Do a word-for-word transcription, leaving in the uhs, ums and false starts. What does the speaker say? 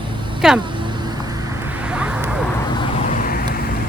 Come.